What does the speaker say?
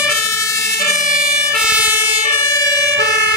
(no speech)